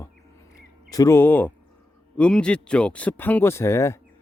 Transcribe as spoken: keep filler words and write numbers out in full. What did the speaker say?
주로 음지 쪽 습한 곳에.